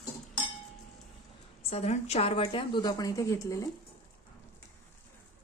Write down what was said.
साधारण 4 वाट्या दूध आपण इथे घेतलेले.